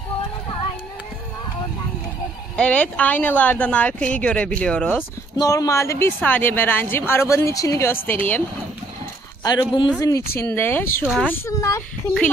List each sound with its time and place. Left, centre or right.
2.5 s speech: centre
5.4 s speech: left
7.8 s speech: left
9.4 s speech: left
9.9 s speech: left
10.5 s speech: left
11.4 s speech: left